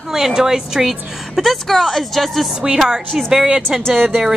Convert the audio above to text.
Definitely enjoys treats, but this girl is just a sweetheart. She's very attentive. There